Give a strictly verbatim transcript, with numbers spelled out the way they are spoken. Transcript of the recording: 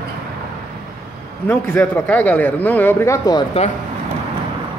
Não quiser trocar, galera, não é obrigatório, tá?